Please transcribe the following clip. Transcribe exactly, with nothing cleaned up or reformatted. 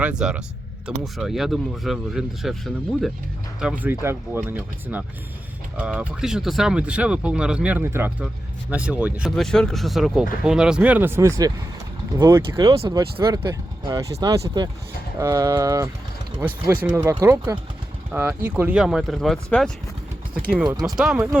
Брати зараз. Тому що я думаю, вже, вже дешевше не буде. Там вже і так була на нього ціна. А, фактично, то самий дешевий повнорозмірний трактор на сьогодні. Що двадцять чотири, що сорок. Повнорозмірний, в смысле великі колеса, двадцять чотири, шістнадцять, вісім на два коробка а, і колія метр двадцять п'ять з такими от мостами. Ну,